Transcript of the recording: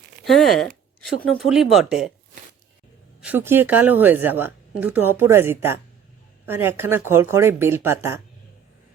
হ্যাঁ, শুকনো ফুলই বটে, শুকিয়ে কালো হয়ে যাওয়া দুটো অপরাজিতা আর একখানা খড়খড়ে বেলপাতা।